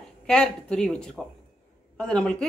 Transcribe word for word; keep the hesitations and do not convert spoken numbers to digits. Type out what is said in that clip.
Carrot துருவி வச்சுருக்கோம். அது நம்மளுக்கு.